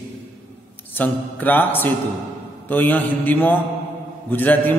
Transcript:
સંકરા સેતુ. તો અહીંયા હિન્દીમાં, ગુજરાતીમાં.